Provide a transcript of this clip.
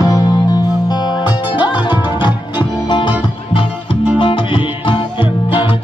(no speech)